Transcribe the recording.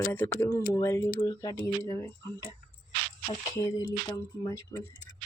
এতক্ষণ মোবাইল নিয়ে পুরো কাটিয়ে দিতাম 1 ঘন্টা, আর খেয়ে দিয়ে নিতাম মাঝ পথে।